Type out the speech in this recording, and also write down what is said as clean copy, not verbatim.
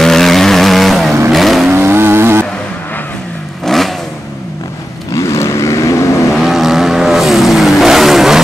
(no speech)